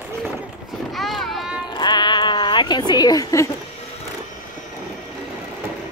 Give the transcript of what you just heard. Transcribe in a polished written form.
Ah, I can't see you.